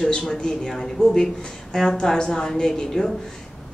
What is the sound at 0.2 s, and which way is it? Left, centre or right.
Speech, centre.